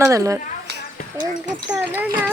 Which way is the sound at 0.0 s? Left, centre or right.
Centre.